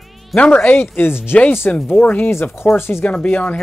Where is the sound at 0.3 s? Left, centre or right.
Centre.